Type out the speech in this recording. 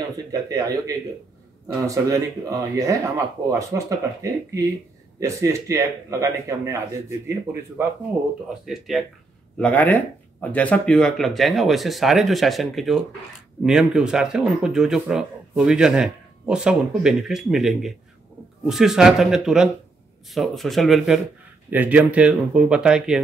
अनुसूचित जाति आयोग एक संवैधानिक यह है, हम आपको आश्वस्त करते हैं कि SC/ST act लगाने के हमने आदेश दे दिए पुलिस विभाग को, वो तो SC/ST act लगा रहे हैं और जैसा PO act लग जाएगा वैसे सारे जो शासन के जो नियम के अनुसार से उनको जो जो प्रोविजन है वो सब उनको बेनिफिट मिलेंगे। उसी साथ हमने तुरंत social welfare SDM थे उनको भी बताया कि।